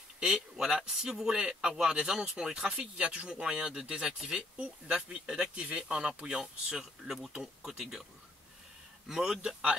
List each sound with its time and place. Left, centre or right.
0.2 s speech: centre
6.2 s speech: centre
9.0 s speech: centre